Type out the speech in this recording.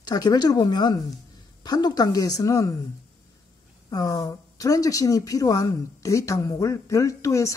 자, 개별적으로 보면 판독 단계에서는 transection이 필요한 데이터 항목을 별도의